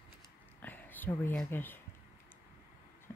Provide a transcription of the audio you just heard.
Sorry, I guess.